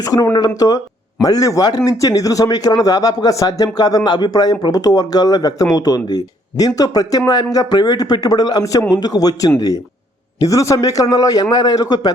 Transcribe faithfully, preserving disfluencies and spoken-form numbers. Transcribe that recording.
తీసుకుని ఉండడంతో మళ్లీ వాటి నుంచే నిధుల సమీకరణ దాదాపుగా సాధ్యం కాదన్న అభిప్రాయం ప్రభుత్వ వర్గాల్లో వ్యక్తమవుతోంది. దీంతో ప్రత్యామ్నాయంగా ప్రైవేటు పెట్టుబడుల అంశం ముందుకు వచ్చింది. నిధుల సమీకరణలో ఎన్ఆర్ఐలకు.